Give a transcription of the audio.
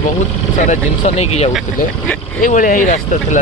ବହୁତ ସାରା ଜିନିଷ ନେଇକି ଯାଉଥିଲେ। ଏଇଭଳିଆ ହିଁ ରାସ୍ତା ଥିଲା।